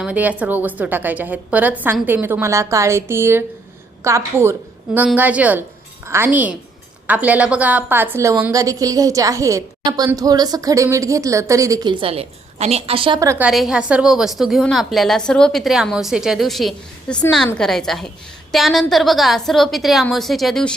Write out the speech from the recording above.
मध्ये या सर्व वस्तू टाकायच्या आहेत. परत सांगते मी तुम्हाला, काळे तीळ, कापूर, गंगाजल आणि आपल्याला बघा 5 लवंगा देखील घ्यायच्या आहेत. आपण थोडंसं खडेमीठ घेतलं तरी देखील चालेल. आणि अशा प्रकारे ह्या सर्व वस्तू घेऊन आपल्याला सर्व पित्रे अमावस्येच्या दिवशी स्नान करायचं आहे. त्यानंतर बघा, सर्व पित्रे अमावस्येच्या दिवशी.